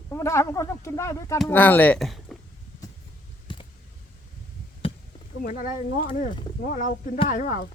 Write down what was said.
ธรรมดามันก็ต้องกินได้ด้วยกันหมด นั่นแหละ ก็เหมือนอะไรเงาะนี่เงาะเรากินได้ใช่เปล่า?